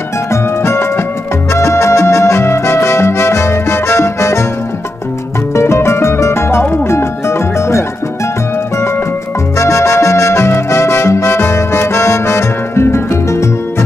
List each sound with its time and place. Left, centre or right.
0.3 s music: left
5.5 s music: left
9.6 s music: left